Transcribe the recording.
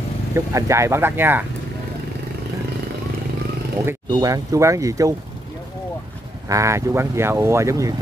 Chúc anh trai bán đắt nha. Ủa cái chú bán gì chú? À chú bán dà ùa giống như.